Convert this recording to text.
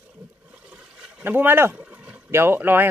น้ำพุมาเร็ว เดี๋ยวรอให้